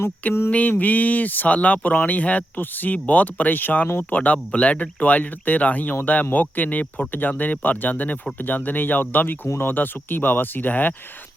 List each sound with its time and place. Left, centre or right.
0.5 s speech: left